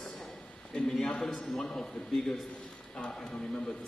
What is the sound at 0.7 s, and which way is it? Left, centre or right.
A man's voice, centre.